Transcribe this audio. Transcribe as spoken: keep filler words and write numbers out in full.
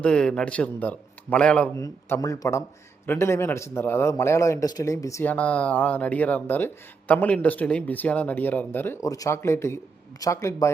நடிச்சிருந்தார். மலையாளம், தமிழ் படம் ரெண்டுலேயுமே நடிச்சிருந்தார். அதாவது மலையாள இண்டஸ்ட்ரியிலையும் பிஸியான நடிகராக இருந்தார், தமிழ் இண்டஸ்ட்ரியிலையும் பிஸியான நடிகராக இருந்தார். ஒரு chocolate chocolate boy.